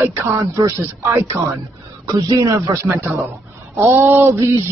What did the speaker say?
Icon versus icon. Kozina versus Mentallo. All these